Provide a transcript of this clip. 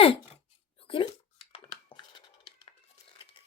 여기를.